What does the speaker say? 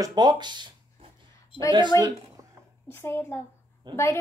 Box. By the way, say it loud. By the